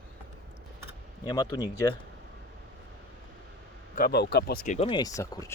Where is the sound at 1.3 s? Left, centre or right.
Centre.